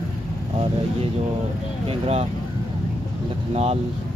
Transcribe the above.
और ये जो केंगरा लखनाल।